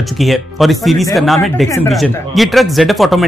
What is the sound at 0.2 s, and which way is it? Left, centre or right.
Speech, centre.